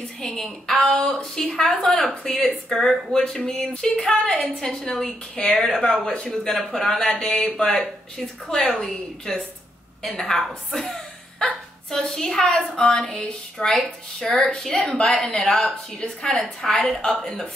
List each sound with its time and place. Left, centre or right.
0.2 s a woman's voice: centre